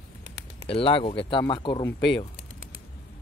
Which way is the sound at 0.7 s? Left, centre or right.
Left.